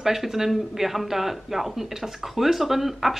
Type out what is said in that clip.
Beispiel zu nennen, wir haben da ja auch einen etwas größeren Abstand.